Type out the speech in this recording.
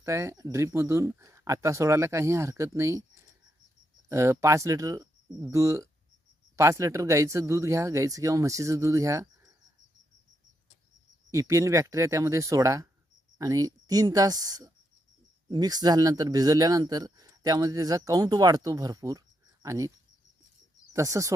आहे ड्रीपमधून आता सोडायला काही हरकत नाही. 5 लिटर गाईचं दूध घ्या, गाईचं किंवा म्हशीचं दूध घ्या. EPN bacteria त्यामध्ये सोडा आणि 3 तास मिक्स झाल्यानंतर, भिजवल्यानंतर त्यामध्ये त्याचा काउंट वाढतो भरपूर आणि तसं.